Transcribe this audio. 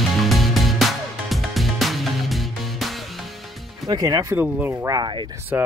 Okay, now for the little ride. So